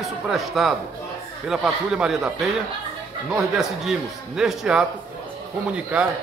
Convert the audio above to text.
Prestado pela Patrulha Maria da Penha, nós decidimos, neste ato, comunicar.